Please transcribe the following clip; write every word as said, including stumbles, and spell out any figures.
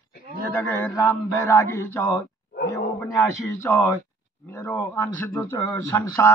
मैं दगे राम बैरागी चो, मैं उपन्यासी चो, मेरो अंश जो संसार।